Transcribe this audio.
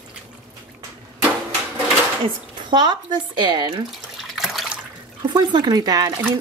Is plop this in. Hopefully it's not going to be bad.